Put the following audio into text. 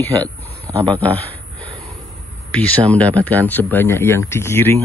Lihat apakah bisa mendapatkan sebanyak yang digiring.